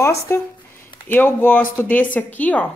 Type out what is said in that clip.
Gosta. Eu gosto desse aqui, ó.